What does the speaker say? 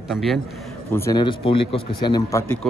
También funcionarios públicos que sean empáticos.